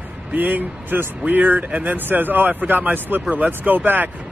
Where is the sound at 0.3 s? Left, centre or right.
Right.